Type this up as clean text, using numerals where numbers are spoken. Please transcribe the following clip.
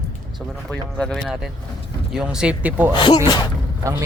So ganun po yung gagawin natin. Yung safety po ang